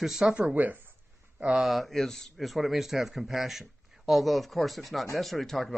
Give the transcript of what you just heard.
To suffer with is what it means to have compassion. Although, of course, it's not necessarily talking about